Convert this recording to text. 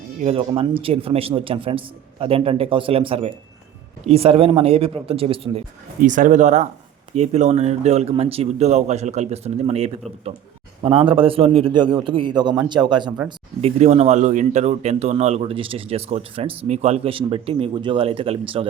ఈరోజు ఒక మంచి ఇన్ఫర్మేషన్ వచ్చాను ఫ్రెండ్స్. అదేంటంటే కౌశల్యం సర్వే. ఈ సర్వేని మన ఏపీ ప్రభుత్వం చేపిస్తుంది. ఈ సర్వే ద్వారా ఏపీలో ఉన్న నిరుద్యోగులకు మంచి ఉద్యోగ అవకాశాలు కల్పిస్తుంది మన ఏపీ ప్రభుత్వం. మన ఆంధ్రప్రదేశ్లోని నిరుద్యోగ యువతకు ఇది ఒక మంచి అవకాశం ఫ్రెండ్స్. డిగ్రీ ఉన్న వాళ్ళు, ఇంటరు, 10th ఉన్న వాళ్ళు కూడా రిజిస్ట్రేషన్ చేసుకోవచ్చు ఫ్రెండ్స్. మీ క్వాలిఫికేషన్ బట్టి మీకు ఉద్యోగాలు అయితే కల్పించడం.